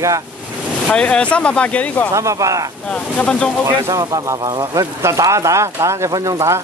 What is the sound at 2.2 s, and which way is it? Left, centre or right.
Speech, right.